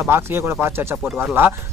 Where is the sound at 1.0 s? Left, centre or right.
Centre.